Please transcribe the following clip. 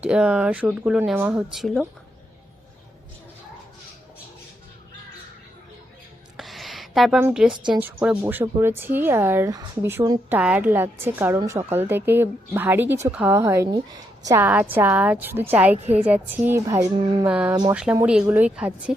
শ্যুটগুলো নেওয়া হচ্ছিল। তারপর আমি ড্রেস চেঞ্জ করে বসে পড়েছি, আর ভীষণ টায়ার্ড লাগছে, কারণ সকাল থেকে ভারী কিছু খাওয়া হয়নি। চা চা শুধু চাই খেয়ে যাচ্ছি, মশলা মুড়ি এগুলোই খাচ্ছি।